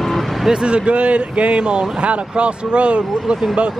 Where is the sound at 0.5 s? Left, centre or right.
Right.